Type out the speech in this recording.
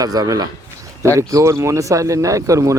ঝামেলা। যদি কেউ মনে চাইলে নেয়, কেউ মনে।